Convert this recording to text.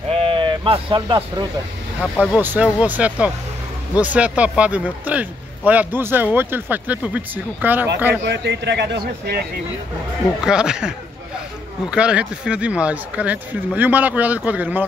É Marcelo das Frutas. Rapaz, você é top. Você é topado, meu. 3, olha, a dúzia é 8, ele faz 3 por 25. O cara. Eu tenho entregador recém aqui, viu? O cara é gente fina demais. O cara é gente fina demais. E o maracujá de quanto?